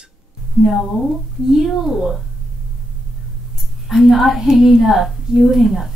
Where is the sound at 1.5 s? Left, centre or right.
Centre.